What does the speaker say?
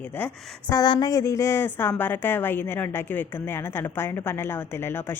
സാധാരണഗതിയിൽ സാമ്പാറൊക്കെ വൈകുന്നേരം ഉണ്ടാക്കി വെക്കുന്നതാണ്, തണുപ്പായതുകൊണ്ട് പന്നലാവത്തില്ലല്ലോ. പക്ഷേ.